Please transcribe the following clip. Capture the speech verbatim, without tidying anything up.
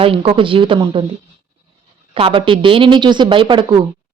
ఇంకొక జీవితం ఉంటుంది. కాబట్టి దేనిని చూసి భయపడకు.